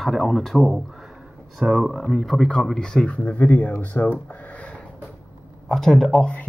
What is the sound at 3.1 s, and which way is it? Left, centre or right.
Speech, centre.